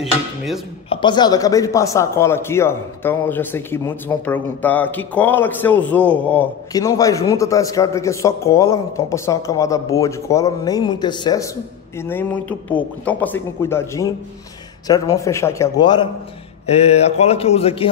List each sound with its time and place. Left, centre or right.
0.8 s speech: centre